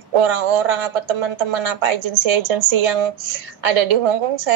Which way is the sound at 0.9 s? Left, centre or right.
Right.